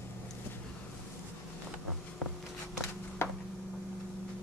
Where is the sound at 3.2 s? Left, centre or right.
Left.